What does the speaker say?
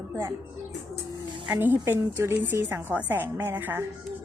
เพื่อน อันนี้เป็นจุลินทรีย์สังเคราะห์แสงแม่นะคะ